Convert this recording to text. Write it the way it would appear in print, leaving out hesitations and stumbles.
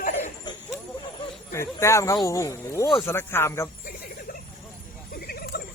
ไปแต้มครับโอ้โหสารคามครับ